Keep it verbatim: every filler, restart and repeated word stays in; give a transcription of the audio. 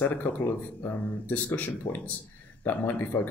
Set a couple of um, discussion points that might be focused.